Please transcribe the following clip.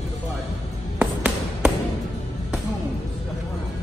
To the body. Boom, step around.